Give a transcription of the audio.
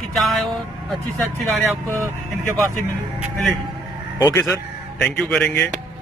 चाह है वो अच्छी से अच्छी गाड़ी आपको इनके पास से मिलेगी। Okay sir, thank you करेंगे।